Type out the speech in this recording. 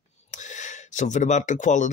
Something about the quality.